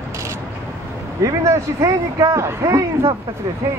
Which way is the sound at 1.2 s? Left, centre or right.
Right.